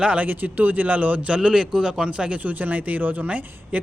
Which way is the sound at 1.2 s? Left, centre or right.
Right.